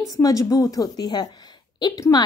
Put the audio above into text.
मजबूत होती है। It.